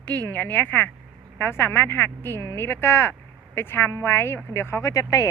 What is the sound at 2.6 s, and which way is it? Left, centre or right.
Speech, left.